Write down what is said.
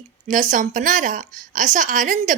न संपणारा असा आनंद.